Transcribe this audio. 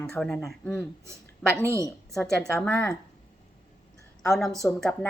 เขานั่นน่ะ บัดนี้สาวจันก็เอามา เอาน้ำส้มกับ